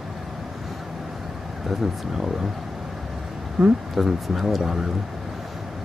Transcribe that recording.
Doesn't smell though. Hmm? Doesn't smell at all, really.